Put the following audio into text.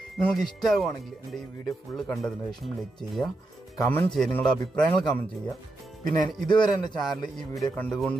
നിങ്ങൾക്ക് ഇഷ്ടമാവുകയാണെങ്കിൽ എന്റെ ഈ വീഡിയോ ഫുള്ള് കണ്ടതിന് ശേഷം ലൈക്ക് ചെയ്യുക, കമൻറ്റ് ചെയ്യുക, നിങ്ങളുടെ അഭിപ്രായങ്ങൾ കമൻറ്റ് ചെയ്യുക. പിന്നെ ഇതുവരെ എന്റെ ചാനൽ ഈ വീഡിയോ കണ്ടുകൊണ്ട്